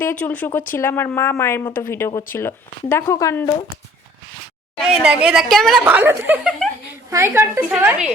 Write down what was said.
চুল শুকোচ্ছিলাম আর মা মায়ের মতো ভিডিও করছিল। দেখো কাণ্ড। এই দেখ, এই দেখ, ক্যামেরা ভালো। হাই করতে সবাই।